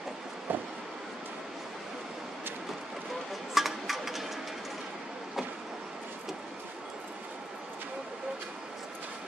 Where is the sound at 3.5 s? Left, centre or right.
Centre.